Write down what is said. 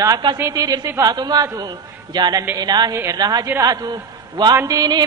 Akkasiitii dhirsi Faaxumaatu jaalalli ilaahii irra haa jiraatu waan diinii.